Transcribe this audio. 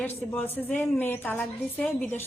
বলছে যে মেয়ে তালাক দিছে, বিদেশ।